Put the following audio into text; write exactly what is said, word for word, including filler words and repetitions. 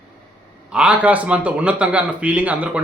ఆకాశం అంత ఉన్నతంగా అన్న ఫీలింగ్ అందరూ.